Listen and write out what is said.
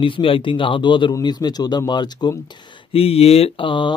में I think, हाँ 2019 में 14 मार्च को ही ये।